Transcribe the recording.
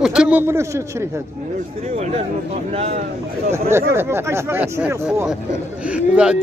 وتما ملاش تشري هذا؟ نشري وعلاش حنا ما بقاش باغي تشري الخوا. بعد.